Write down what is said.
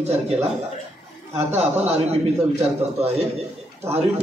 विचार केला, आता आपण RUPPचा विचार करतो आहे. तर RUP.